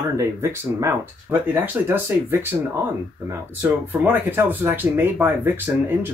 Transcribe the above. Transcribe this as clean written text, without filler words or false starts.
Modern day Vixen mount, but it actually does say Vixen on the mount. So from what I can tell, this was actually made by Vixen in Japan.